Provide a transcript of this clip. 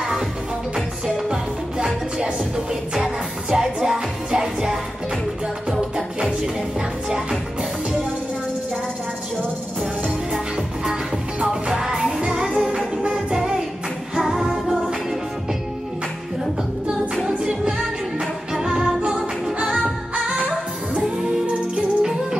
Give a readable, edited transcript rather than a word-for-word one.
은근슬 다 같이 할 수도 있잖아. 잘자 잘자 토닥토닥 해주는 남자. 난 그런 남자가 좋더라. 아, alright. 낮에 만나 데이트하고 그런 것도 좋지만 너하고 oh, oh. 왜 이렇게.